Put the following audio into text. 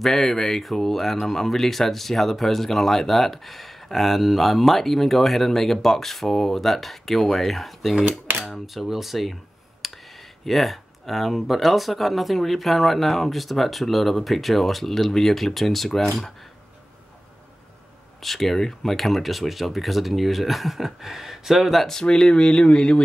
Very, very cool, and I'm really excited to see how the person's gonna like that. And I might even go ahead and make a box for that giveaway thingy, so we'll see. Yeah, but else I got nothing really planned right now. I'm just about to load up a picture or a little video clip to Instagram. Scary, my camera just switched off because I didn't use it. So that's really, really, really, really.